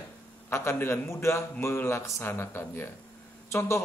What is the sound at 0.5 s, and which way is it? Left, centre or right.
A man's voice, left.